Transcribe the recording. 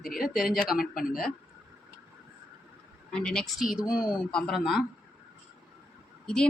தெரியல, தெரிஞ்சால் கமெண்ட் பண்ணுங்கள். அண்டு நெக்ஸ்ட் இதுவும் பம்பரம் தான். இதே.